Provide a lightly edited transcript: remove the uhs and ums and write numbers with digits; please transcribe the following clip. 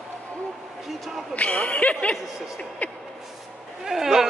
What are you talking about? I'm everybody's assistant. No,